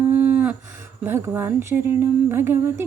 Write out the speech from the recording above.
భగవాన్ శరణం భగవతి.